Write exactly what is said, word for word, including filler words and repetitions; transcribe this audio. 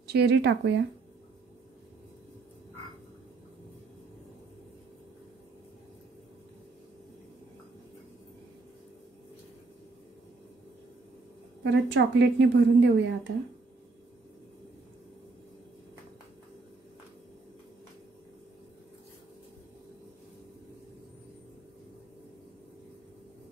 Cherry टाकूया. परत चॉकलेटने भरून देऊया आता.